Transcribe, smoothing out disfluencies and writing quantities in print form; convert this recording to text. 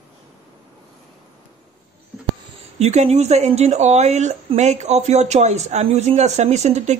You can use the engine oil make of your choice. I'm using a semi-synthetic.